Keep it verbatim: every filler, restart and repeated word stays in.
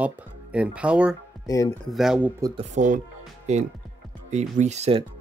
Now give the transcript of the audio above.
Up and power, and that will put the phone in a reset.